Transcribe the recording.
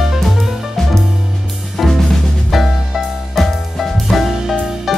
(no speech)